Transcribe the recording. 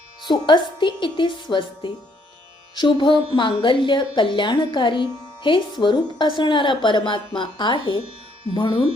सुअस्ति इति स्वस्ति. शुभ, मांगल्य, कल्याणकारी हे स्वरूप असणारा परमात्मा आहे म्हणून.